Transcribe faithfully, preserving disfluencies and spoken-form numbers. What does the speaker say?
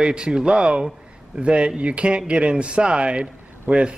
Way too low that you can't get inside with.